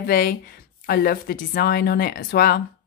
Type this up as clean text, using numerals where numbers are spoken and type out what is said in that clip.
heavy. I love the design on it as well.